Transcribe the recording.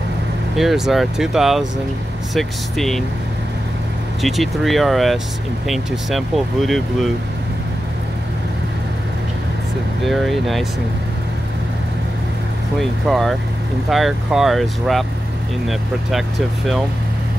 Here's our 2016 GT3 RS in paint to sample Voodoo Blue. It's a very nice and clean car. The entire car is wrapped in a protective film.